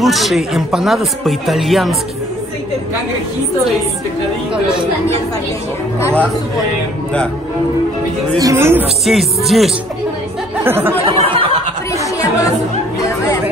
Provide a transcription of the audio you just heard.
Лучшие эмпанадас по-итальянски. Да. И мы все здесь.